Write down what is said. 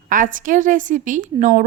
আজকের রেসিপি নরম।